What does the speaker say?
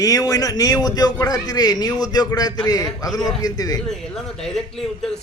ನೀವು ಉದ್ಯೋಗ ಕೊಡತ್ತೀರಿ, ನೀವು ಉದ್ಯೋಗ ಕೊಡತ್ತೀರಿ, ಅದನ್ನು ಒಪ್ಕೊಂತೀವಿ. ಎಲ್ಲಾನು ಡೈರೆಕ್ಟ್ಲಿ ಉದ್ಯೋಗ.